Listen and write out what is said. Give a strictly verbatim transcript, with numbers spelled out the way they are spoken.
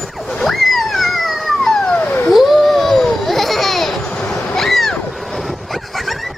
Woo!